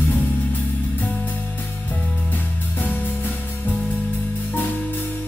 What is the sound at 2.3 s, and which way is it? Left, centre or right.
Music, left.